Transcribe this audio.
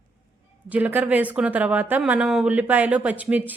జీలకర్ర వేసుకున్న తర్వాత మనం ఉల్లిపాయలు, పచ్చిమిర్చి.